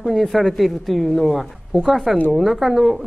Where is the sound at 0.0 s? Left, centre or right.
Centre.